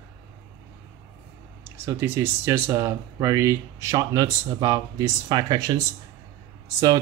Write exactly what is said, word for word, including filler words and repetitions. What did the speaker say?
So this is just a very short notes about these five questions. So.